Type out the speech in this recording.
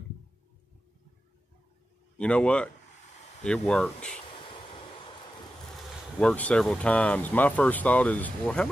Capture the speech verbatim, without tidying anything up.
You know what? It works. Worked several times. My first thought is, well, how